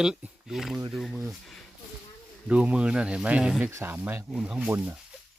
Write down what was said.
ดูมือดูมือ ดูมือนั่นเห็นไหมเห็นเลข3ไหมอุ่นข้างบนน่ะ